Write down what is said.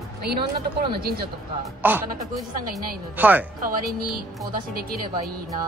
いろんなところの神社とか、なかなか宮司さんがいないので、はい、代わりにお出しできればいいな。